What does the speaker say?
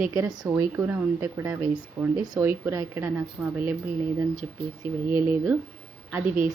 దగ్గర సోయి కూర ఉంటే కూడా వేసుకోండి. సోయి కూర ఇక్కడ నాకు అవైలబుల్ లేదని చెప్పేసి వేయలేదు. అది.